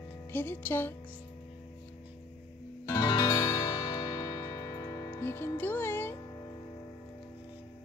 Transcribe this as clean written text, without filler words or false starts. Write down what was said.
Hit it, Jax. You can do it.